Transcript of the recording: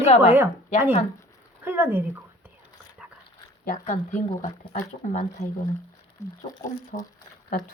거예요. 약간 아니, 흘러내릴 것 같아요. 그러다가 약간 된 것 같아. 아, 조금 많다 이거는. 조금 더.